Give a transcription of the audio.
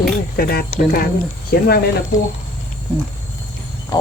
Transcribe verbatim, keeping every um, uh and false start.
กระดาษปากกาเขียนวางเลยล่ะปู